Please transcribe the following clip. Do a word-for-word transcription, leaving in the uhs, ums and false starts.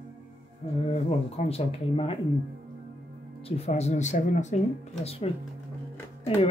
Uh, well, the console came out in two thousand and seven, I think, P S three. Anyway.